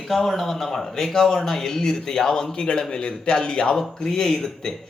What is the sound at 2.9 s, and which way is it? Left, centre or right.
Speech, left.